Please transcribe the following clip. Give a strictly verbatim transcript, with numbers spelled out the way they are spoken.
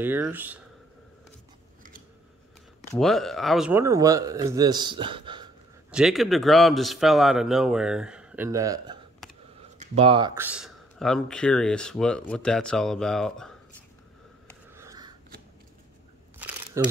What I was wondering, what is this? Jacob deGrom just fell out of nowhere in that box. I'm curious what, what that's all about. It was